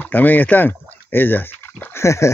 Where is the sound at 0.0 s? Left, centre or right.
Left.